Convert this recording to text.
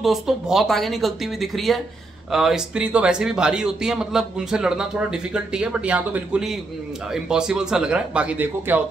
दोस्तों बहुत आगे निकलती हुई दिख रही है। स्त्री तो वैसे भी भारी होती है, मतलब उनसे लड़ना थोड़ा डिफिकल्ट ही है, बट यहाँ तो बिल्कुल ही इम्पॉसिबल सा लग रहा है। बाकी देखो क्या होता।